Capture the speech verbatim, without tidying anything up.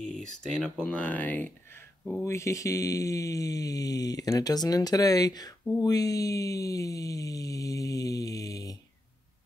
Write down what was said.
Staying up all night. Wee. And it doesn't end today. Wee.